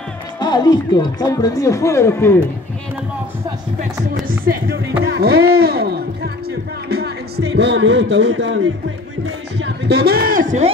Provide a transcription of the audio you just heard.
Ah, listo, están prendidos fuego los pibes. ¡Oh! No, me gusta, gustan. ¡Tomás!